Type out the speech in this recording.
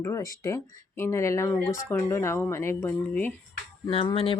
ಅಷ್ಟೇ. ಇನ್ನಲ್ಲೆಲ್ಲ ಮುಗಿಸ್ಕೊಂಡು ನಾವು ಮನೆಗೆ ಬಂದ್ವಿ. ನಮ್ಮ ಮನೆ.